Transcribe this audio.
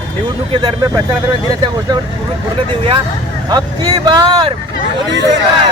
निवडणुकीदरम्यान, प्रचारादरम्यान दिल्या त्या घोषणा पूर्ण पूर्ण देऊया. अब की बार.